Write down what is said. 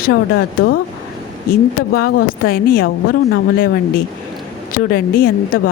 సోడాతో ఇంత బాగా వస్తాయని ఎవ్వరూ నమ్మలేమండి. చూడండి ఎంత బాగా.